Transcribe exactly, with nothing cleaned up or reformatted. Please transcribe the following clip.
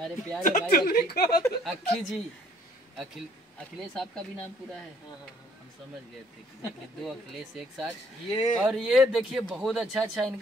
हमारे प्यारे भाई अक्खी जी, अखिल अखिलेश आपका भी नाम पूरा है। हाँ, हाँ, हाँ। हम समझ गए थे कि देखिए दो अखिलेश एक साथ। ये और ये देखिए बहुत अच्छा अच्छा इनका।